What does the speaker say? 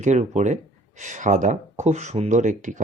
এর উপরে সাদা খুব সুন্দর একটি।